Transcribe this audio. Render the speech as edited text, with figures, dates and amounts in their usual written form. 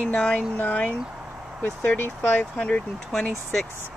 99 with 3,526.